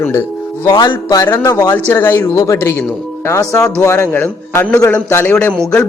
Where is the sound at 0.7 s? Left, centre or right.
Left.